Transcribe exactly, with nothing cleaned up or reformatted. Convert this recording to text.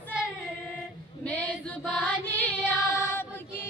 Sir मेज़बानी आपकी।